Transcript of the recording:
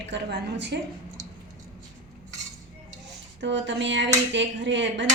કરવાનું છે. તો તમે આવી રીતે ઘરે.